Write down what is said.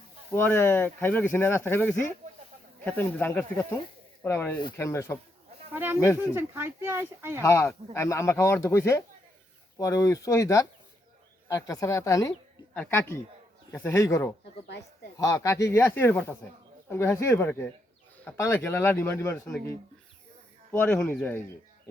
পরে খাইবার গেছি না, নাস্তা খাইবার গেছি, খেতে মধ্যে ধান কাটছি কাটতুম, পরে আমার এই খেলমের সব পরে আপনি মেলছি। শুনছেন খাইতে আয়া? হ্যাঁ, আমার খাওয়া অর্ধ কইছে। পরে ওই শহীদার একটা ছাড়া এটা আনি আর কাকি গেছে হেই করো। হ্যাঁ, কাকি গিয়া সিঁড়ি পড়তাছে। আমি কই, হ্যাঁ সিঁড়ি পড়ে কে? আর পাগলা খেলা লাডি মাডি মারছে নাকি? পরে শুনি যায় এই যে।